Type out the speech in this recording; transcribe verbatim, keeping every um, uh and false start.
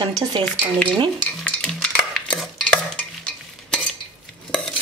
ಚಮಚ ಸೇರಿಸ್ಕೊಂಡಿದ್ದೀನಿ.